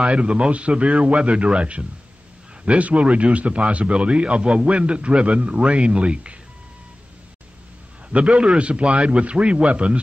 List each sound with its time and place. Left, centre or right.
0.0 s a man's voice: right
8.1 s a man's voice: right